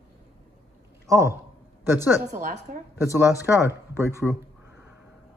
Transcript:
Oh, that's it. That's the last card? That's the last card. Breakthrough.